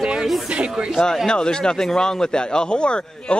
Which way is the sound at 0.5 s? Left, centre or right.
Right.